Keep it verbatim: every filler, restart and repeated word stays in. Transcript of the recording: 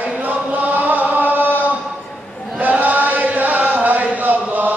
إلا الله، لا إله إلا الله.